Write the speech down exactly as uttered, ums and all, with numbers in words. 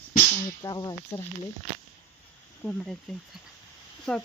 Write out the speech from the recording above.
बाहेरचं आवरायचं राहिले, कोंबड्याचं. चला.